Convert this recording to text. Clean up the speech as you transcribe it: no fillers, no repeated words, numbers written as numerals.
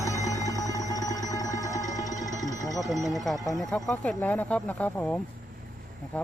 นี่ครับก็เป็นบรรยากาศตอนนี้ครับก็เสร็จแล้วนะครับผม นะครับ